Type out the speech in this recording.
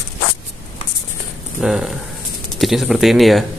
Nah, jadi seperti ini ya.